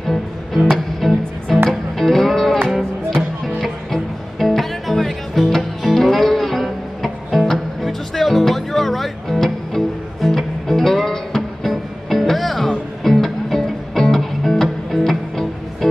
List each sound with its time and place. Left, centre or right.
0.0 s music: centre